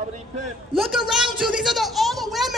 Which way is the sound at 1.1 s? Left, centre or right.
Centre.